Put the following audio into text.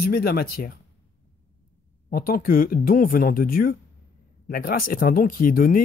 Résumé de la matière. En tant que don venant de Dieu, la grâce est un don qui est donné.